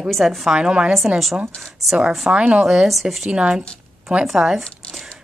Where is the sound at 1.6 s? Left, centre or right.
Centre.